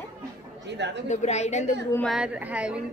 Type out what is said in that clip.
The bride and the groom are having.